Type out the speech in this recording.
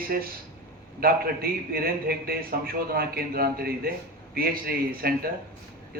Doctor D Veerendra Hegde ಸಂಶೋಧನಾ ಕೇಂದ್ರ ಅಂತೇಳಿ ಇದೆ, PhD centre.